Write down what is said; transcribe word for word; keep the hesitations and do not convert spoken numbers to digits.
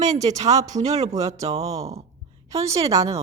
이제 자아 분열로 보였죠. 현실에 나는.